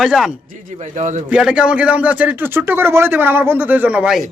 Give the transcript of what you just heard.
ভাইজান? জি জি ভাই, দেওয়া যাবে। পেয়ারটা কেমন কি দাম যাচ্ছে একটু ছোট্ট করে বলে দেবেন আমার বন্ধুদের জন্য ভাই।